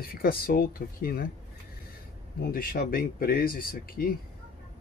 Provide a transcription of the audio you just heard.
Fica solto aqui, né? Vamos deixar bem preso isso aqui.